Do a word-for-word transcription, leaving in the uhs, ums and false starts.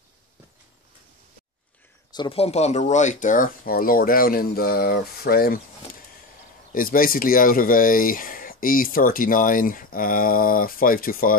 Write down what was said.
So the pump on the right there, or lower down in the frame, is basically out of a E thirty-nine uh, five two five.